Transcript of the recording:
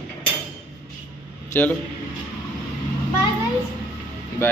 चलो। Bye bye.